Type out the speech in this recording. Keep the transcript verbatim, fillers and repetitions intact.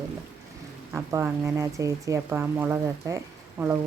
അപ്പോൾ അങ്ങനെ ചേച്ചി അപ്പോൾ ആ മുളകൊക്കെ മുളക്.